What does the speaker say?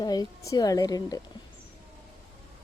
തഴച്ച് വളരുന്നുണ്ട്.